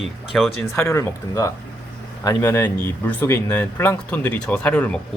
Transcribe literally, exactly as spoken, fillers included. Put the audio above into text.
개어진 사료를 먹든가 아니면은 이 물속에 있는 플랑크톤들이 저 사료를 먹고.